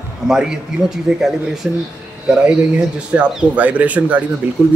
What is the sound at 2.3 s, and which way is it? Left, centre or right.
Speech, centre.